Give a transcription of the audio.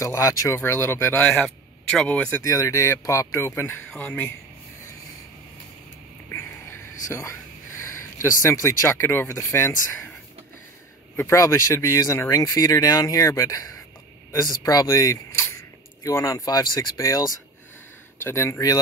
The latch over a little bit. I have trouble with it the other day. It popped open on me. So just simply chuck it over the fence. We probably should be using a Ringfeder down here, but this is probably going on 5-6 bales, which I didn't realize.